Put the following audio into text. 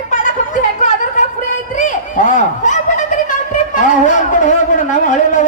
ಮಾಡಕ್ ಹೋಗ್ತೀವಿ, ಹೆಂಗೋ ಆಧಾರ್ ಕಾರ್ಡ್ ಫ್ರೀ ಐತ್ರಿ. ಹೋಗ್ಬಿಡತ್ರಿ ನಾವ್ ಟ್ರಿಪ್. ಹಾ, ಹೋಗ್ಬಿಡು ಹೋಗ್ಬಿಡು, ನಾವು ಹಳೆ.